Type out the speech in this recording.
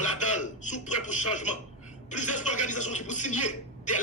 Ladan l, si w prè pou chanjman. Plizyè òganizasyon ki pou siyen.